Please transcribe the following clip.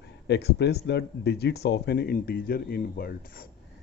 Express the digits of an integer in words.